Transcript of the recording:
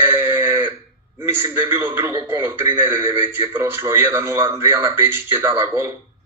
Mislim da je bilo drugo kolo, 3 nedelje već je prošlo, 1-0, Andrijana Pečić je dala gol.